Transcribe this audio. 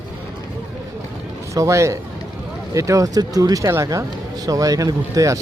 সবাই, এটা হচ্ছে টুরিস্ট এলাকা, সবাই এখানে ঘুরতে আসে।